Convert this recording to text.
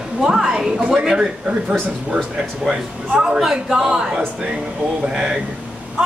Why? A It's like every person's worst ex-wife was Hillary. Oh my God. Ball busting old hag.